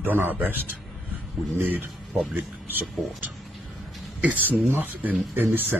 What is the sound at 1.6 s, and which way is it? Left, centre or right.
Speech, right.